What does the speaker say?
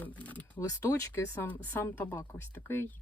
листочки, сам табак ось такий.